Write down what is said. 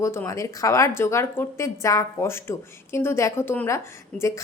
তোমাদের, খাবার জোগাড় করতে যা কষ্ট, কিন্তু দেখো তোমরা যে।